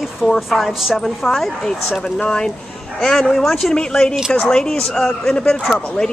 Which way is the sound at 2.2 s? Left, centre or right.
Centre.